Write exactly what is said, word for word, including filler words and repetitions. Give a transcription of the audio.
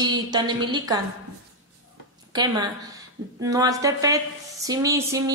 Xitanemilikan. Kema, noaltepet simi simi.